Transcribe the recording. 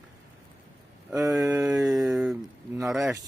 Нарешті.